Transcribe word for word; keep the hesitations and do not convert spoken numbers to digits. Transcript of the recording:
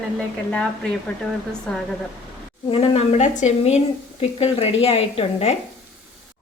ചാനലിലേക്ക് എല്ലാ പ്രിയപ്പെട്ടവർക്കും സ്വാഗതം. അങ്ങനെ നമ്മുടെ ചെമ്മീൻ പിക്കിൾ റെഡി ആയിട്ടുണ്ട്.